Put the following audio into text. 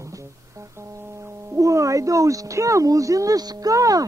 Why, those camels in the sky.